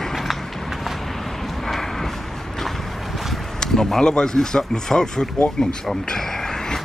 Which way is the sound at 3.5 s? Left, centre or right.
Left.